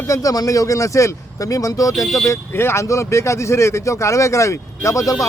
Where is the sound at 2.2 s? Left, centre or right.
Left.